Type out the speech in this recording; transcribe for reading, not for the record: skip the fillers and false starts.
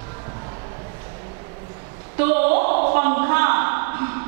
तो पंखा.